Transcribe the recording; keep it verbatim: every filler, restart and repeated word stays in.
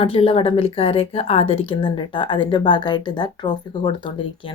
നാട്ടിലുള്ള വടംവലിക്കാരെയൊക്കെ ആദരിക്കുന്നുണ്ട് കേട്ടോ. അതിന്റെ ഭാഗമായിട്ട് ഇതാ ട്രോഫിയൊക്കെ കൊടുത്തോണ്ടിരിക്കുകയാണ്.